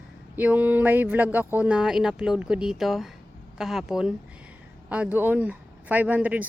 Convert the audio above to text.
Yung may vlog ako na in-upload ko dito kahapon. Doon, 500.